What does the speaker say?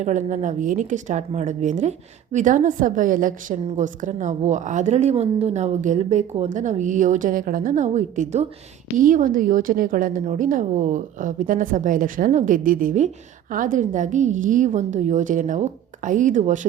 ಗಳನ್ನು ನಾವು ಏನಕ್ಕೆ ಸ್ಟಾರ್ಟ್ ಮಾಡಿದ್ವಿ ಅಂದರೆ, ವಿಧಾನಸಭೆ ಎಲೆಕ್ಷನ್ಗೋಸ್ಕರ ನಾವು ಅದರಲ್ಲಿ ಒಂದು ನಾವು ಗೆಲ್ಲಬೇಕು ಅಂತ ನಾವು ಈ ಯೋಜನೆಗಳನ್ನು ನಾವು ಇಟ್ಟಿದ್ದು. ಈ ಒಂದು ಯೋಜನೆಗಳನ್ನು ನೋಡಿ ನಾವು ವಿಧಾನಸಭೆ ಎಲೆಕ್ಷನಲ್ಲಿ ನಾವು ಗೆದ್ದಿದ್ದೀವಿ. ಆದ್ದರಿಂದಾಗಿ ಈ ಒಂದು ಯೋಜನೆ ನಾವು 5 ವರ್ಷ.